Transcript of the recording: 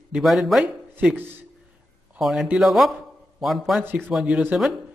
divided by 6 or antilog of 1.6107.